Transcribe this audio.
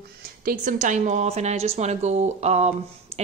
take some time off and I just want to go.